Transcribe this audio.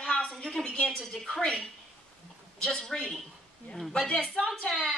House and you can begin to decree just reading. But then sometimes